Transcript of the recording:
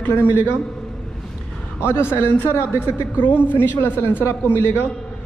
Colour में मिलेगा। और जो साइलेंसर है आप देख सकते हैं क्रोम फिनिश वाला साइलेंसर आपको मिलेगा।